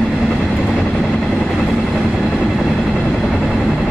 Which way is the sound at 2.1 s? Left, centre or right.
Centre.